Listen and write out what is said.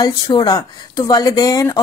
छोड़ा तो वालिदैन।